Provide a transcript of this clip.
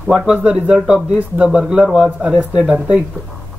What was the result of this? The burglar was arrested ಅಂತ ಇತ್ತು.